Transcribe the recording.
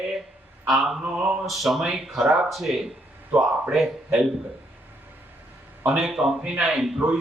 આમનો સમય ખરાબ છે તો આપણે હેલ્પ કરીએ અને કંપનીના એમ્પ્લોઈઝ.